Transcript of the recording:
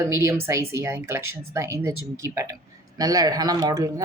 Medium size earring collections தான் இந்த jhumki pattern. நல்ல அழகான மாடலுங்க.